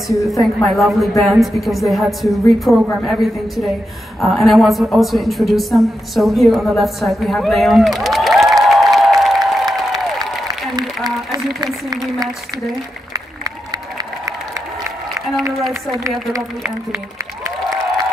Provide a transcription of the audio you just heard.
To thank my lovely band because they had to reprogram everything today, and I want to also introduce them. So here on the left side we have Leon. And as you can see, we match today. And on the right side we have the lovely Anthony.